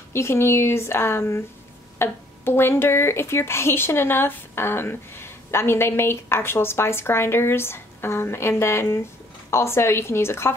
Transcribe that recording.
You can use a blender if you're patient enough. I mean, they make actual spice grinders, and then also you can use a coffee